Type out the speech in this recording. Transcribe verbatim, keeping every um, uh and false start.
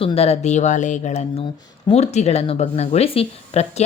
ಸುಂದರ ದೇವಾಲಯಗಳನ್ನು, ಮೂರ್ತಿಗಳನ್ನು ಭಗ್ನಗೊಳಿಸಿ ಪ್ರಖ್ಯಾತ.